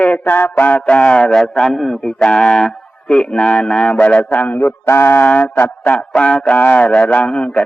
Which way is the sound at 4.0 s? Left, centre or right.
Left.